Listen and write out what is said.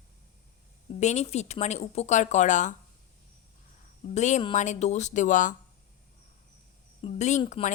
Benefit মানে উপকার করা। ব্লেম মানে দোষ দেওয়া। ব্লিঙ্ক মানে।